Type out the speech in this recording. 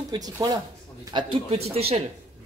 Petit coin-là, à toute petite échelle.